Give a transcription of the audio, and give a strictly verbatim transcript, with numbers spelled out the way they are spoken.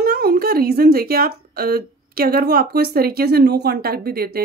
ना उनका रीजन है कि आप कि अगर वो आपको इस तरीके से नो कॉन्टैक्ट भी देते हैं।